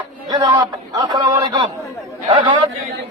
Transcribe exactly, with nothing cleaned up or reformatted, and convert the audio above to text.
জিন্দাবাদ। আসসালামু আলাইকুম। এখন।